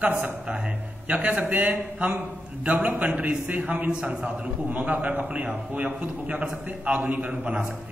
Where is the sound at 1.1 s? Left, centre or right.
Right.